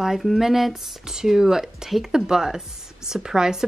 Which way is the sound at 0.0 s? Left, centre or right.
Centre.